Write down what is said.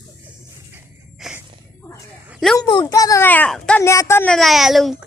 ลุงปลูกต้นอะไรอ่ะ ต้นเนี้ยต้นอะไรอ่ะลุง